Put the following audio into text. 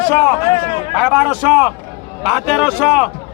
1200, 1300।